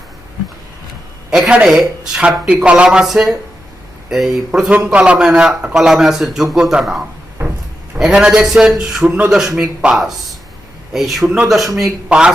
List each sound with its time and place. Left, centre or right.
1.3 s a man's voice: centre
7.4 s drawer open or close: right
7.9 s a man's voice: centre